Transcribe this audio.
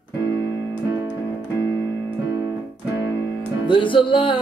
There's a light.